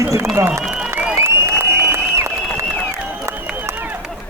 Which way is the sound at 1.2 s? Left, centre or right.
Right.